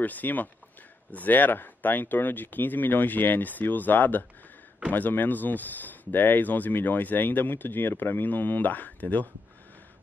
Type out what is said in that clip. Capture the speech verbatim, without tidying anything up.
Por cima, zero, tá em torno de quinze milhões de ienes. E usada, mais ou menos uns dez, onze milhões. É ainda muito dinheiro pra mim, não, não dá, entendeu?